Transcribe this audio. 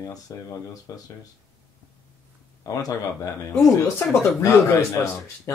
Anything else to say about Ghostbusters? I want to talk about Batman. Ooh, let's talk about the real Ghostbusters.